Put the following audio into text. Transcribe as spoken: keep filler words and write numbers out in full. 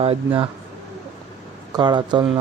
આજના કાળા તલના.